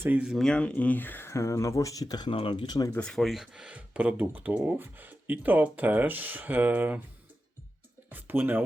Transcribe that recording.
Zmian i nowości technologicznych do swoich produktów i to też wpłynęło.